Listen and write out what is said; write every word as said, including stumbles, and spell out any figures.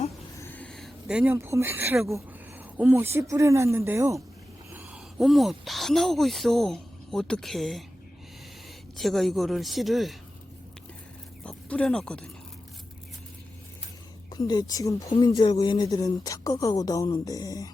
내년 봄에 나라고 어머 씨 뿌려놨는데요. 어머 다 나오고 있어. 어떡해. 제가 이거를 씨를 막 뿌려놨거든요. 근데 지금 봄인 줄 알고 얘네들은 착각하고 나오는데.